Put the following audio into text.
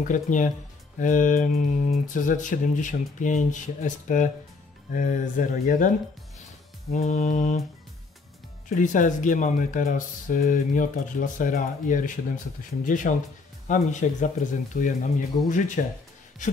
Konkretnie CZ75 SP01. Czyli CSG mamy teraz miotacz lasera IR780, a Misiek zaprezentuje nam jego użycie.